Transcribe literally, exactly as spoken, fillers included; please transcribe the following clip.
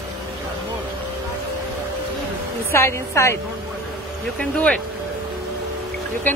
Inside, inside. You can do it. You can.